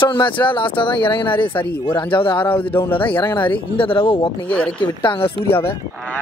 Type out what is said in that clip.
Round மேட்ச்சில் லாஸ்ட்டாக தான் இறங்கினார். சரி, ஒரு அஞ்சாவது ஆறாவது டவுனில் தான் இறங்கினார். இந்த தடவை ஓப்பனிங்கை இறக்கி விட்டாங்க சூர்யாவை.